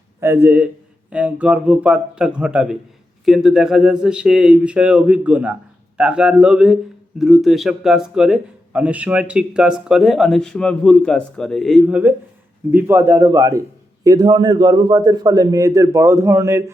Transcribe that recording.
যে গর্ভপাতটা ঘটাবে, কিন্তু দেখা যাচ্ছে সে এই বিষয়ে অভিজ্ঞ না। টাকার লোভে দ্রুত এসব কাজ করে, অনেক সময় ঠিক কাজ করে, অনেক সময় ভুল কাজ করে। এইভাবে বিপদ আরও বাড়ে। এ ধরনের গর্ভপাতের ফলে মেয়েদের বড় ধরনের।